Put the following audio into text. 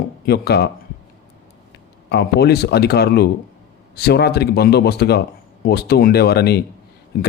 యొక్క ఆ పోలీసు అధికారులు శివరాత్రికి బందోబస్తుగా వస్తూ ఉండేవారని.